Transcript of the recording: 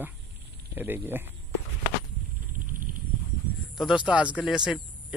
ये देखिए। तो दोस्तों आज के लिए सिर्फ।